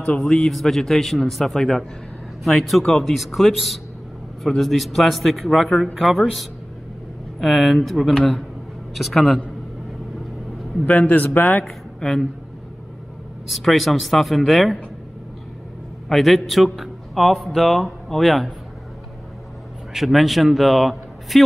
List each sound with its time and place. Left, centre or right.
0.2 s speech: centre
0.5 s a man's voice: centre
10.9 s speech: left
11.6 s speech: centre
13.5 s a man's voice: centre
16.1 s a man's voice: centre
19.9 s a man's voice: centre